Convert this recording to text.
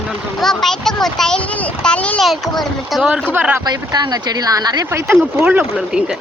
அம்மா, பைத்தங்க தலையில இருக்கு பாருங்க. இதோ இருக்கு பாருடா பைத்தாங்க செடிலாம். நிறைய பைத்தங்க போடல போல இருக்கு இங்க.